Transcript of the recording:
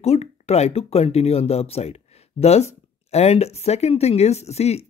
Could try to continue on the upside. Thus, and second thing is, see,